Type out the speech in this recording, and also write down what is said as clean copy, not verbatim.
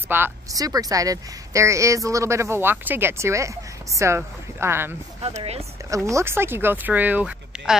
Spot. Super excited. There is a little bit of a walk to get to it. So, oh, there is? It looks like you go through.